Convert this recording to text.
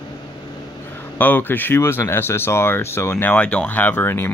Oh, because she was an SSR, so now I don't have her anymore.